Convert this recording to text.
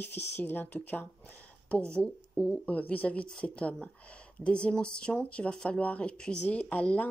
Difficile en tout cas pour vous ou vis-à-vis de cet homme. Des émotions qu'il va falloir épuiser à.